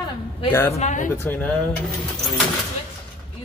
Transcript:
Got him. Wait, Got him in between the eyes. Switch.